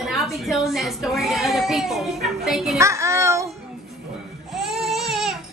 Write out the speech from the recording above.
And I'll be telling that story to other people, thinking it. Uh-oh.